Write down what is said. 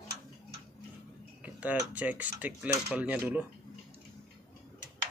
Kita cek stick levelnya dulu.